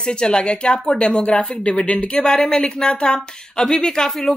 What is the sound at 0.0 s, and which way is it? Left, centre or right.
Speech, left.